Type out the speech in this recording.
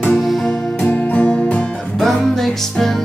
Bendix.